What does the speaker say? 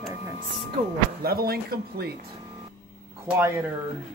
Okay. Score. Leveling complete. Quieter.